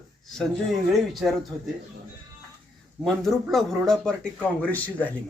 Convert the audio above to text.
संजय इंगळे विचारत होते, मंद्रुपला हुरडा पार्टी काँग्रेसची झाली.